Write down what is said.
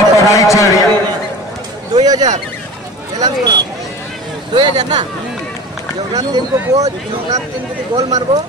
Right area. 2000 2000 ନା ଜଗନ୍ନାଥ ଟିମ୍କୁ କୁହ, ଜଗନ୍ନାଥ ଟିମ୍ ଯଦି ଗୋଲ ମାରବ।